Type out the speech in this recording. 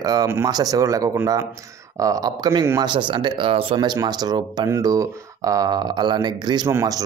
Masters ఎవరు లేకోకుండా upcoming masters అంటే సోమేష్ మాస్టరు, పండు, అలానే గ్రీష్మ మాస్టర్.